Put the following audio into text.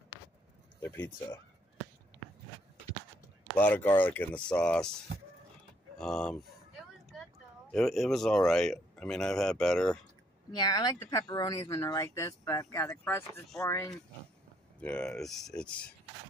Their pizza. A lot of garlic in the sauce. It was good though. It was all right. I mean, I've had better. Yeah, I like the pepperonis when they're like this, but yeah, the crust is boring. Yeah, it's.